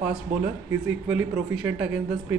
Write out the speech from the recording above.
Fast bowler. He is equally proficient against the spin.